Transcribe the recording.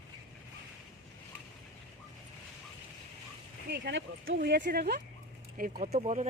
এখানে কত হয়েছে দেখো, এই কত বড়।